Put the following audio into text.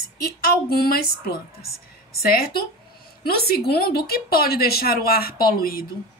E algumas plantas, certo? No segundo, o que pode deixar o ar poluído?